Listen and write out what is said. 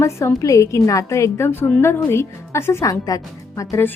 संपले की नातं एकदम सुंदर होईल असं सांगतात. मात्र.